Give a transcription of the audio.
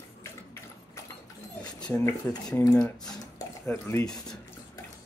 Just 10 to 15 minutes at least.